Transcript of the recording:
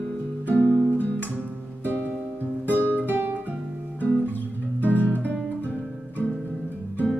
(no speech)